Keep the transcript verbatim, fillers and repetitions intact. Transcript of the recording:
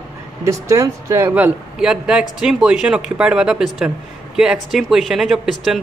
Distance travel या the extreme position occupied by the piston, ये extreme position है जो पिस्टन।